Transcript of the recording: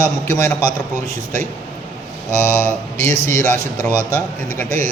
ముఖ్యమైన పాత్ర పోషిస్తాయి డిఎస్సి రాసిన తర్వాత. ఎందుకంటే